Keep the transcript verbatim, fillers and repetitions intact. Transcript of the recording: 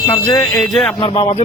আপনার যে এই যে আপনার বাবা যে।